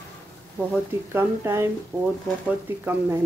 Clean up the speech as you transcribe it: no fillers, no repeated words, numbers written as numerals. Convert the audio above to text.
बहुत ही कम टाइम और बहुत ही कम मेहनत।